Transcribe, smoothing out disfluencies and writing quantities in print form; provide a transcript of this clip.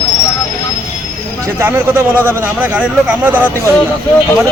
সে জামের কথা বলা যাবে না, আমরা গাড়ির লোক, আমরা দাঁড়াতে পারি না। আমাদের।